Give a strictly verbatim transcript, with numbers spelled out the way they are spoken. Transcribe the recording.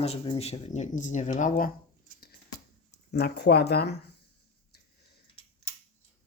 Żeby mi się nie, nic nie wylało. Nakładam.